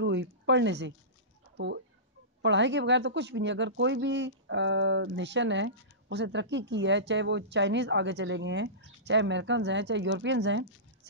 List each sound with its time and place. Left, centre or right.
0.0 s speech: right
2.4 s speech: right